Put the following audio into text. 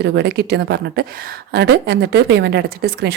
രൂപയുടെ കിറ്റ് എന്ന് പറഞ്ഞിട്ട് എന്നിട്ട് പേയ്മെൻറ്റ് അടച്ചിട്ട് സ്ക്രീൻഷോട്ട്.